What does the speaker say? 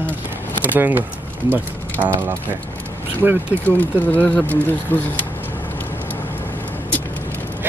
Ahorita vengo. Vas. A la fe. Pues muévete, que voy a meter de reversa para meter las cosas.